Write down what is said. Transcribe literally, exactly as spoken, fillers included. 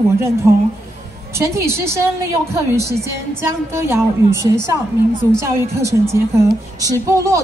我认同。全体师生利用课余时间，将歌谣与学校民族教育课程结合，使部落。